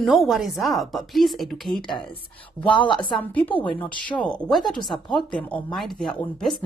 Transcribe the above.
Know what is up, please educate us. While some people were not sure whether to support them or mind their own business.